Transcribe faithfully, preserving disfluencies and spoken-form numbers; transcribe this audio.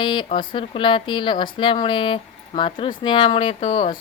असुरकुलातील असल्यामुळे मातृस्नेहामुळे तो.